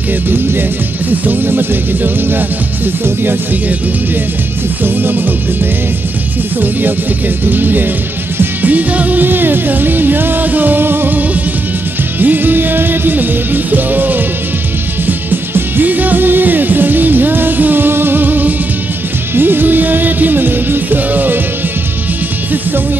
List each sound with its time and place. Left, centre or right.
1.2 s music: right
4.8 s music: right
7.4 s music: right